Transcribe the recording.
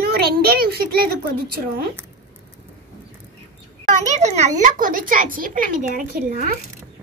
இன்னும் 2 நிமிஷத்துல இது கொதிச்சிரும். வந்து இது நல்லா கொதிச்சாச்சு. இப்போ நம்ம இதை இறக்கிடலாம்.